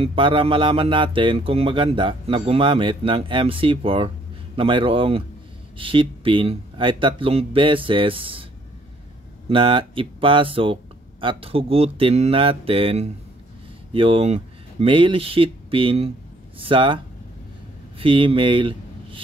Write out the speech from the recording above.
Para malaman natin kung maganda na gumamit ng MC4 na mayroong sheet pin ay tatlong beses na ipasok at hugutin natin yung male sheet pin sa female.